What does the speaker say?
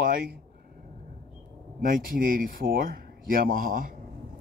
1984 Yamaha.